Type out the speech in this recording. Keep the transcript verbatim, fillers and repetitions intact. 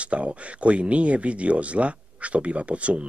Koji nije vidio zla što biva pod suncem.